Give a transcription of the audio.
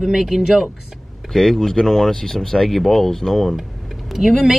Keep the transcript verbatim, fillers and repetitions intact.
Been making jokes. Okay, who's gonna wanna see some saggy balls? No one. You've been making.